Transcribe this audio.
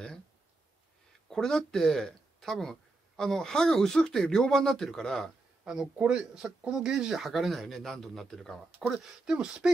これだって多分刃が薄くて両刃になってるから、このゲージじゃ測れないよね、何度になってるかは。これでもスペ